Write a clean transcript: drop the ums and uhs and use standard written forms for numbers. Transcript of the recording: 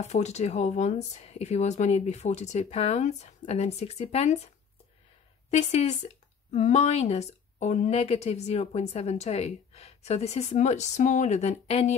42 whole ones. If it was money, it'd be £42 and then 60 pence. This is minus or negative 0.72. So this is much smaller than any